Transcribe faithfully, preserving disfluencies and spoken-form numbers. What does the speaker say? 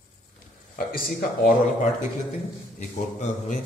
अब इसी का और वाला पार्ट देख लेते हैं। एक और हमें।